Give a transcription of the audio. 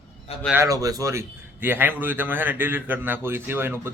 હા ભાઈ, હાલો ભાઈ, સોરી, જે સાંભળ્યું એ તમે છે ને ડિલીટ કરી નાખો, એ સિવાયનું બધું.